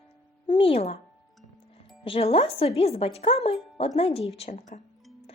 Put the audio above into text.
Міла. Жила собі з батьками одна дівчинка.